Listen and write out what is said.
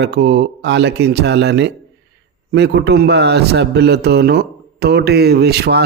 వరకు ఆలకించాలని మీ కుటుంబ సభ్యులతోనూ తోటి విశ్వాస.